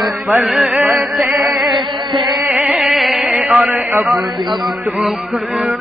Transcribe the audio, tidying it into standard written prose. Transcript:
पड़ते थे और अब भी टुकड़ों।